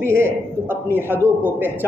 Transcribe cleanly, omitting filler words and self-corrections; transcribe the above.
भी है तो अपनी हदों को पहचान।